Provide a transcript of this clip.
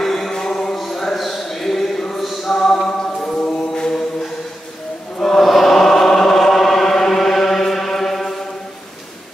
Filius et Spiritus Sanctus. Amen.